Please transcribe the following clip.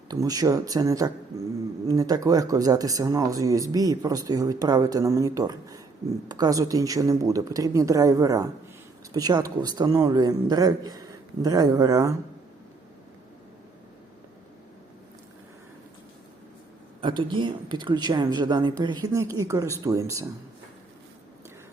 Тому що це не так легко взяти сигнал з USB і просто його відправити на монітор. Показувати нічого не буде. Потрібні драйвера. Спочатку встановлюємо драйвера, а тоді підключаємо вже даний перехідник і користуємося.